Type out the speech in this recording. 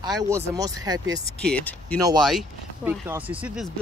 I was the most happiest kid. You know why? Why? Because you see this